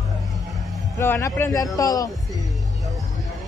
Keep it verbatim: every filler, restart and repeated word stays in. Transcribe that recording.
Lo van a prender todo. Sí.